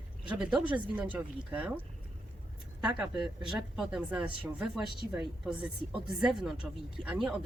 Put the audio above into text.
Żeby dobrze zwinąć owijkę, tak aby rzep potem znalazł się we właściwej pozycji od zewnątrz owijki, a nie od